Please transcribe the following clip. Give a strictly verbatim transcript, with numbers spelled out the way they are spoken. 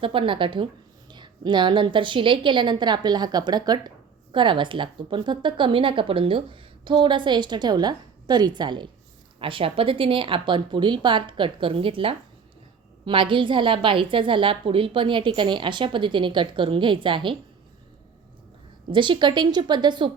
पण नका ठेवू. न नंतर शिलाई केल्यानंतर आपल्याला हा कपडा कट करावाच लागतो, पण फक्त कमी नका पडून देऊ, थोडासा एक्स्ट्रा ठेवला तरी चालेल. अशा पद्धतीने आपण पुढील पार्ट कट करून घेतला. मागील झाला, बाहीचा झाला, पुढील पण या ठिकाणी अशा पद्धतीने कट करून घ्यायचा आहे. जशी कटिंगची पद्धत सोपी.